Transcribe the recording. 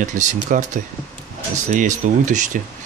Нет ли сим-карты. Если есть, то вытащите.